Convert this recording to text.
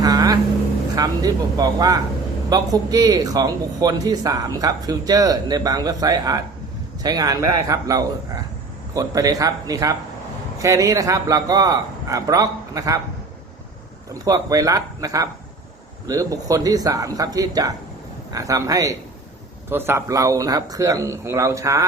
หาคำที่บอกว่าบล็อกคุกกี้ของบุคคลที่ 3 ครับ feature ในบางเว็บไซต์อาจใช้งานไม่ได้ครับ เรา กดไปเลยครับนี่ครับ แค่นี้นะครับเราก็บล็อกนะครับ พวกไวรัสนะครับ หรือบุคคลที่ 3 ครับที่จะ ทำให้ โทรศัพท์เรานะครับ เครื่องของเราช้า